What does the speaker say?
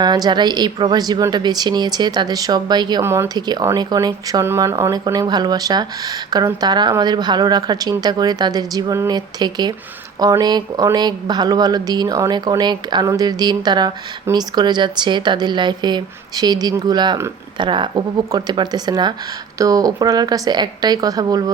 যারাই এই প্রবাস জীবনটা বেছে নিয়েছে তাদের সবাইকে মন থেকে অনেক অনেক সম্মান, অনেক অনেক ভালোবাসা। কারণ তারা আমাদের ভালো রাখার চিন্তা করে তাদের জীবনের থেকে অনেক অনেক ভালো ভালো দিন, অনেক অনেক আনন্দের দিন তারা মিস করে যাচ্ছে। তাদের লাইফে সেই দিনগুলা তারা উপভোগ করতে পারতেছে না। তো উপরওয়ালার কাছে একটাই কথা বলবো।